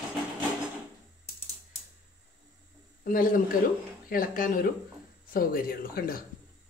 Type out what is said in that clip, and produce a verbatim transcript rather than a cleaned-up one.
എന്നാലേ നമുക്കൊരു ഇളക്കാനൊരു സൗകര്യമുള്ളൂ. കണ്ടോ?